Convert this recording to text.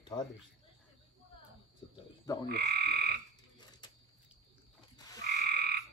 Todd, there's. That one, yes.